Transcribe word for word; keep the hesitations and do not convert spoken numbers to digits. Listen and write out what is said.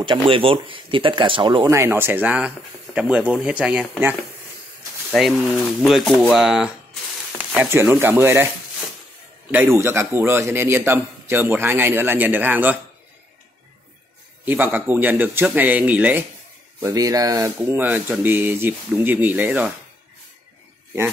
một trăm mười vôn thì tất cả sáu lỗ này nó sẽ ra một trăm mười vôn hết cho anh em nhá. Đây mười củ uh, em chuyển luôn cả mười đây. Đầy đủ cho cả cụ rồi cho nên yên tâm, chờ một hai ngày nữa là nhận được hàng thôi. Hy vọng các cụ nhận được trước ngày nghỉ lễ, bởi vì là cũng uh, chuẩn bị dịp đúng dịp nghỉ lễ rồi nha.